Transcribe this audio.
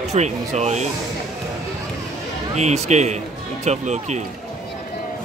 Trenton, so he ain't scared. He a tough little kid.